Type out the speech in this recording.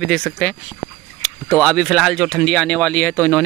भी देख सकते हैं। तो अभी फ़िलहाल जो ठंडी आने वाली है तो इन्होंने।